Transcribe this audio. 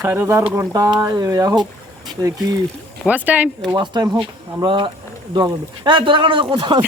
4000 ঘন্টা ইয়া হোক, কি? Watch time. Watch time হোক, আমরা দোয়া করবো। এ, তোরা কেন কোথাও?